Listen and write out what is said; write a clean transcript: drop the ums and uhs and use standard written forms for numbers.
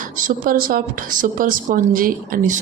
Super soft, super spongy आणि.